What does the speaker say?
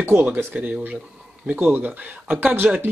Миколога скорее уже. Миколога. А как же отличить?